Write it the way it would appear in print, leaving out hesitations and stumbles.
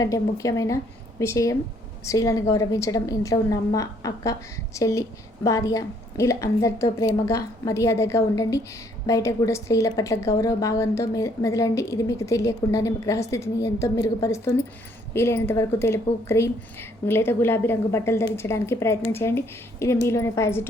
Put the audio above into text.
అంటే ముఖ్యమైన విషయం స్త్రీలను గౌరవించడం. ఇంట్లో ఉన్న అమ్మ, అక్క, చెల్లి, భార్య ఇలా అందరితో ప్రేమగా మర్యాదగా ఉండండి. బయట కూడా స్త్రీల పట్ల గౌరవ భావంతో మెదలండి. ఇది మీకు తెలియకుండానే గ్రహస్థితిని ఎంతో మెరుగుపరుస్తుంది. వీలైనంత వరకు తెలుపు, క్రీమ్ లేదా గులాబీ రంగు బట్టలు ధరించడానికి ప్రయత్నం చేయండి. ఇది మీలోని పాజిటివ్.